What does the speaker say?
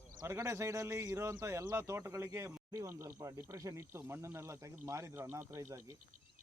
ಹೊರಗಡೆ ಸೈಡಲ್ಲಿ ಇರುವಂಥ ಎಲ್ಲ ತೋಟಗಳಿಗೆ ಮಾಡಿ ಒಂದು ಸ್ವಲ್ಪ ಡಿಪ್ರೆಷನ್ ಇತ್ತು. ಮಣ್ಣನ್ನೆಲ್ಲ ತೆಗೆದು ಮಾರಿದ್ರು ಅನಾಥರೈಸ್ ಆಗಿ.